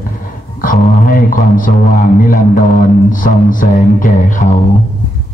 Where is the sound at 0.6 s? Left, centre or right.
Left.